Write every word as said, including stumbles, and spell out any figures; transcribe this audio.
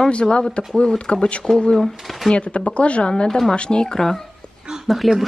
Взяла вот такую вот кабачковую. Нет, это баклажанная домашняя икра. На хлебушек.